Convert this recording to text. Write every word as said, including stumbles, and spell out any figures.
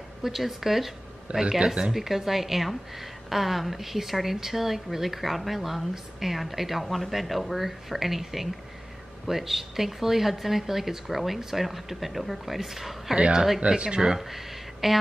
Which is good, I That is a good thing. guess, because I am. Um, he's starting to like really crowd my lungs, and I don't want to bend over for anything, which thankfully Hudson I feel like is growing, so I don't have to bend over quite as far to like pick Yeah, that's true. him up.